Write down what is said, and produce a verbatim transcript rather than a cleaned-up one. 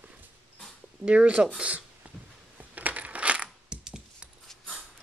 The results.